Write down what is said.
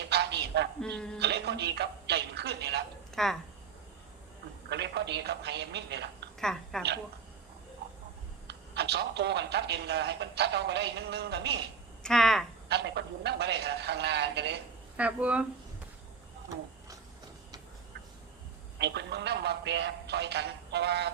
พระนี่นะ ก็เลยพอดีกับได้มื้อคืนนี่ล่ะ ค่ะ ก็เลยพอดีกับให้แอดมินนี่ล่ะ ค่ะ ค่ะปู่ อันสองตัวกันตัดเด่นก็ให้เพิ่นตัดเอาก็ได้ 11 ก็มี ค่ะ ตัดให้เพิ่นยืมนำก็ได้ค่ะ ข้างหน้าก็เลย ค่ะปู่ ให้เพิ่นเบิ่งนำว่าแปลซอยกัน เพราะว่า